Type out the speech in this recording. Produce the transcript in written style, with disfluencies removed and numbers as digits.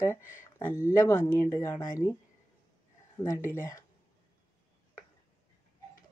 നല്ല ഭംഗിയുണ്ട് കാണാൻ. കണ്ടില്ലേ?